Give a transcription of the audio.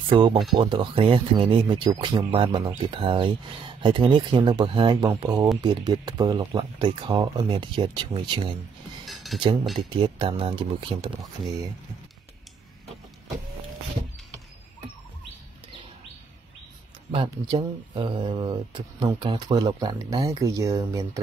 សួរបងប្អូនទាំងអស់គ្នាថ្ងៃនេះមកជួបខ្ញុំបាទម្ដងទៀតហើយ។ ហើយថ្ងៃនេះខ្ញុំនឹងបង្ហាញបងប្អូនពីរបៀបធ្វើឡុកឡាក់ត្រីខឲ្យមានរសជាតិឈ្ងុយឆ្ងាញ់។ អញ្ចឹងបន្តិចទៀតតាមដានជាមួយខ្ញុំទាំងអស់គ្នា។ បាទអញ្ចឹងក្នុងការធ្វើឡុកឡាក់នេះដែរ គឺយើងមានត្រី